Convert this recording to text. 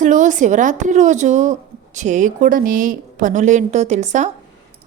అసలు శివరాత్రి రోజు చేయకూడని పనులేంటో తెలుసా?